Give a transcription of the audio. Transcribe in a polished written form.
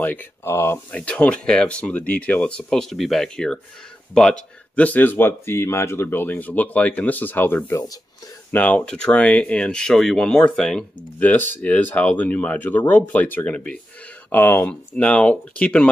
Like, I don't have some of the detail that's supposed to be back here, but this is what the modular buildings look like, and this is how they're built. Now, to try and show you one more thing, this is how the new modular road plates are going to be. Now, keep in mind,